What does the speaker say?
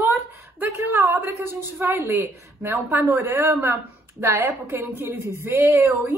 Daquela obra que a gente vai ler, né? Um panorama da época em que ele viveu.